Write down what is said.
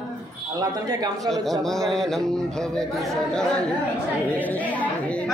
అలా అతనికే గమకాలు. శతమానం భవతి సదా.